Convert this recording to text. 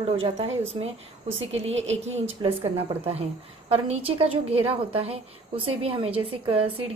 हो जाता है उसमें, उसी के लिए 1 ही इंच प्लस करना पड़ता है। और नीचे का जो घेरा होता है उसे भी हमें जैसे सीट।